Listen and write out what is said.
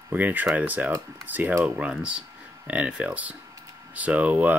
We're going to try this out, see how it runs, and it fails. So